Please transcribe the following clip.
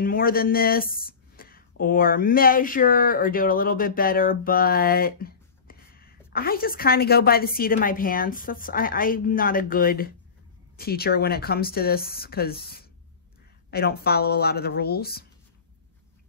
More than this, or measure, or do it a little bit better, but I just kind of go by the seat of my pants. I'm not a good teacher when it comes to this because I don't follow a lot of the rules.